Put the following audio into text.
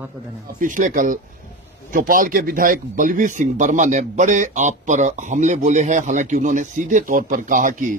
पिछले कल चौपाल के विधायक बलवीर सिंह वर्मा ने बड़े आप पर हमले बोले हैं। हालांकि उन्होंने सीधे तौर पर कहा कि